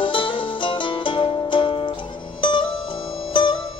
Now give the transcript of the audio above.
(no speech)